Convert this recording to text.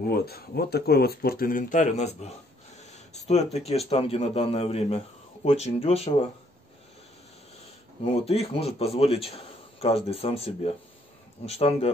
Вот такой вот спортинвентарь у нас был. Стоят такие штанги на данное время очень дешево. Вот, и их может позволить каждый сам себе. Штанга